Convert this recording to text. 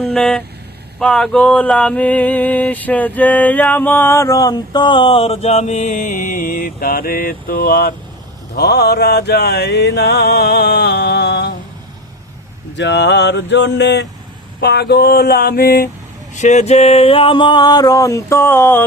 পাগল আমি, সে যে আমার অন্তর জামি, তারে তো আর ধরা যায় না। যার জন্যে পাগল আমি, সে যে আমার অন্তর।